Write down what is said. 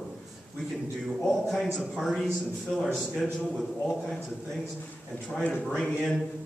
We can do all kinds of parties and fill our schedule with all kinds of things and try to bring in